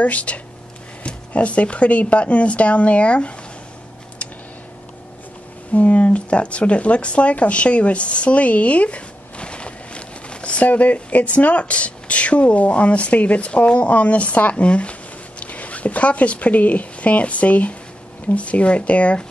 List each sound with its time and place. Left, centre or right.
0.0 s speech: left
5.7 s speech: left